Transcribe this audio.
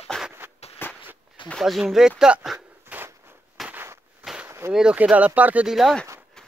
Sono quasi in vetta e vedo che dalla parte di là